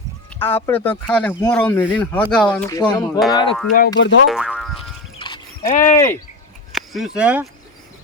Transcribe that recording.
આપણે તો ખાલી મોરો મેલીને હળગાવાનું કોમ. ફોન આવે કુવા ઉપર થો. એ. શું છે?